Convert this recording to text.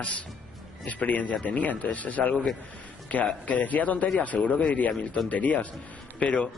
Experiencia tenía. Entonces es algo que decía tonterías, seguro que diría mil tonterías, pero.